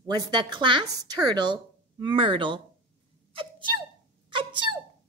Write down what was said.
Was the class turtle, Myrtle. Achoo! Achoo!